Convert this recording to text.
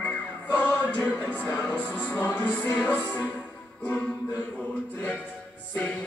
För du älskar oss så snart du ser oss se under vår dräkt. Se.